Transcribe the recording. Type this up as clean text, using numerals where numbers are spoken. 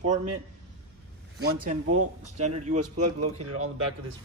Compartment, 110 volt, standard US plug located on the back of this.